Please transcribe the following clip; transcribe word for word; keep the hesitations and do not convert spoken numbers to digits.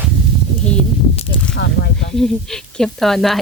หิน เก็บถอนไว้ก่อน เก็บทอนไว้.